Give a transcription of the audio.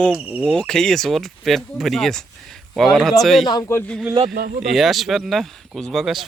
ও খেয়েছে, ওর পেট ভরে গেছে। ও আবার হচ্ছে নাম কলকি মিলাদ না। এ আসবেন না কুচবাগ আসবেন।